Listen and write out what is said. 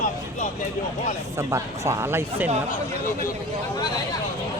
สะบัดขวาไล่เส้นครับ